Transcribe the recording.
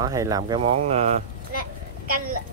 Hay làm cái món canh.